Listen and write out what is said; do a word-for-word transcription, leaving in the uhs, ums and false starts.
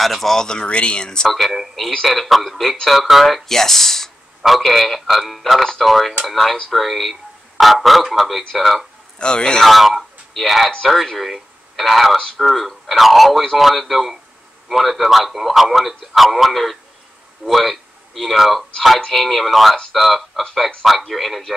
Out of all the meridians. Okay, and you said it from the big toe, correct? Yes. Okay, another story. In ninth grade, I broke my big toe. Oh, really? And, um, yeah, I had surgery, and I have a screw, and I always wanted to, wanted to like, I wanted to, I wondered what, you know, titanium and all that stuff affects like your energetic.